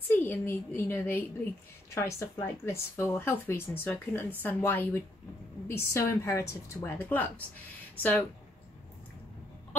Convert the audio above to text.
And they try stuff like this for health reasons, so I couldn't understand why you would be so imperative to wear the gloves. So